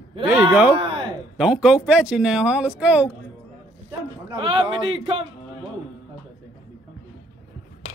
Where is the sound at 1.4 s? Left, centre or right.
Centre.